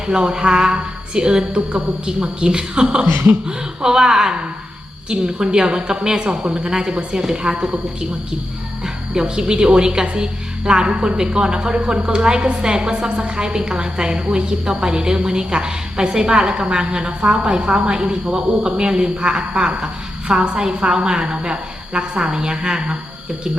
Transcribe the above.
ລໍຖ້າຊິเอิ้นตุกกับกุ๊กกิ๊กมากิน เพราะว่าอันกินคนเดียวมันกับแม่สองคนมันก็น่าจะบ่แซ่บ เดี๋ยวถ้าตุกกับกุ๊กกิ๊กมากิน เดี๋ยวคลิปวิดีโอนี้ก็สิลาทุกคนไปก่อนนะ ฝากทุกคนกดไลค์ กดแชร์ กด Subscribe เป็นกำลังใจให้น้องอู้ในคลิปต่อไปเด้อ มื้อนี้ก็ไปใส่บาตรแล้วก็มาเฮือนเนาะ ฟ้าวไปฟ้าวมาอีหลี เพราะว่าอู้กับแม่ลืมผ้าอัดปาก ก็ฟ้าวใส่ฟ้าวมาเนาะ แบบรักษาระยะห่างเนาะ เดี๋ยวกิน